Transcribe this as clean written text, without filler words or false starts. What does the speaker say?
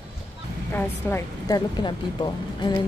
Guys, like, they're looking at people and then